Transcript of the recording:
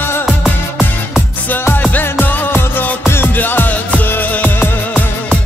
Să aibă noroc în viață.